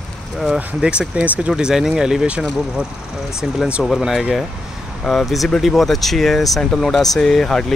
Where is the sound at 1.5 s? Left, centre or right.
Centre.